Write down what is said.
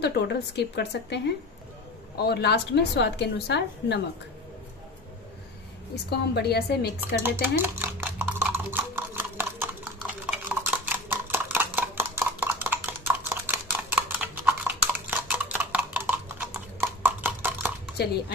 तो total skip कर सकते हैं। और लास्ट में स्वाद के अनुसार नमक। इसको हम बढ़िया से मिक्स कर लेते हैं। चलिए।